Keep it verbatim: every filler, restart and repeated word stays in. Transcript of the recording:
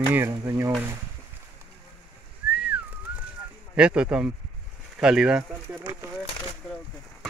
Miren, señores. Esto está en calidad. Están tiernitos estos, creo que.